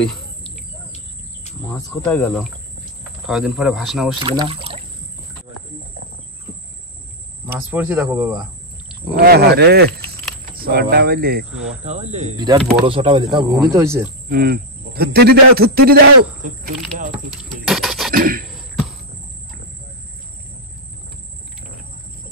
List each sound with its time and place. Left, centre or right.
1.7 s speech: centre
4.2 s speech: centre
7.7 s speech: centre
9.1 s speech: right; by 14.1 s centre
14.3 s speech: right
17.4 s a sound: centre
18.1 s a sound: right